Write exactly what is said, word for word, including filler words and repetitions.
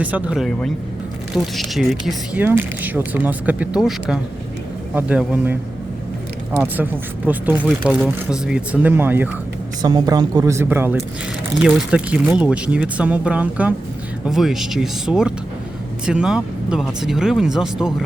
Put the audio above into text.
Шістдесят гривень. Тут ще якісь є. Що це у нас, капітошка? А де вони? А, це просто випало звідси. Немає їх. Самобранку розібрали. Є ось такі молочні від Самобранка. Вищий сорт. Ціна двадцять гривень за сто грамів.